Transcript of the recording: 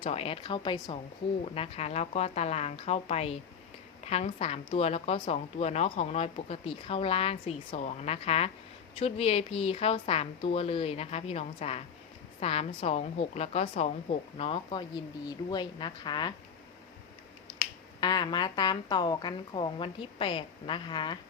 เจาะแอดเข้าไป 2 คู่นะคะ แล้วก็ตารางเข้าไป ทั้ง 3 ตัวแล้วก็ 2 ตัวเนาะของนอยปกติเข้าล่าง 42 นะคะ ชุด VIP เข้า 3 ตัวเลยนะคะ พี่น้องจ๋า3 2 6 แล้วก็ 2 6 เนาะก็ยินดีด้วยนะคะ มาตามต่อกันของวันที่ 8 นะคะ